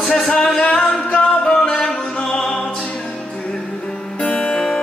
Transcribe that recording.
세상 한꺼번에 무너지는 듯.